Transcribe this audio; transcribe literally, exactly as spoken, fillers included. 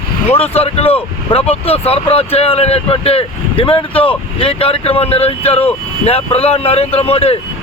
మూడు సరుకులు ప్రభుత్వం సరఫరా చేయాలనేటువంటి డిమాండ్తో ఈ కార్యక్రమాన్ని నిర్వహించారు. నే- ప్రధాని నరేంద్ర మోడీ.